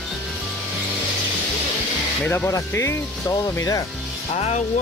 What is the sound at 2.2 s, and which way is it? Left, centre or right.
Speech, left.